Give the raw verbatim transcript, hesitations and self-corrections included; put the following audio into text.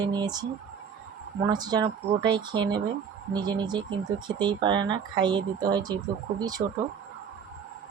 নিয়েছি। মনে হচ্ছে যেন পুরোটাই খেয়ে নেবে নিজে নিজে, কিন্তু খেতেই পারে না, খাইয়ে দিতে হয় যেহেতু খুবই ছোট।